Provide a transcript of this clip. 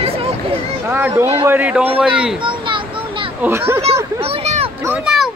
हाँ, don't worry, don't worry. Go now, go now, go now, go now, go now.